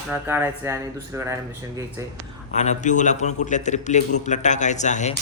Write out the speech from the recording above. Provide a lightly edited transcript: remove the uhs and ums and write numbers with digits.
काढायचं आहे आणि दुसरीकडे ॲडमिशन घ्यायचं आहे आणि पिहूला पण कुठल्या तरी प्ले ग्रुपला टाकायचं आहे.